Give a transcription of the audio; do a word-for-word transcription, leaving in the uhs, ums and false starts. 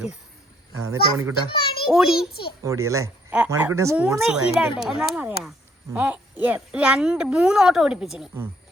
ആ, എന്നിട്ട് മണിക്കുട്ട? ഓടി. ഓടിയല്ലേ? മണിക്കുട്ടൻ സ്പോർട്സ് ഭയങ്കര. എന്നാന്നറിയാ, ഏ, ഏ, രണ്ട് മൂന്ന് ഓട്ടം ഓടിപ്പിച്ചിനി. ഉം.